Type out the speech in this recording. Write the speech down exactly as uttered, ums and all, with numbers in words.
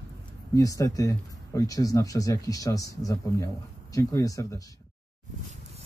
Niestety ojczyzna przez jakiś czas zapomniała. Dziękuję serdecznie.